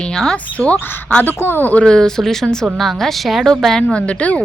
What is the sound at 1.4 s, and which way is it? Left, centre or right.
Speech, left.